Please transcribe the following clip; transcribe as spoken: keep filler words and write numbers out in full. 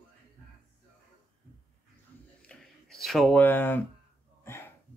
So, um,